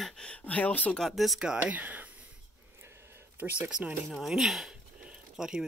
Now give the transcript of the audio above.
I also got this guy for $6.99. Thought he